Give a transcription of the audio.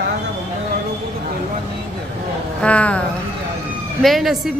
हाँ, मेरे नसीब।